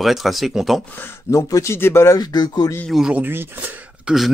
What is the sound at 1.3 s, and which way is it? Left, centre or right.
Speech, left.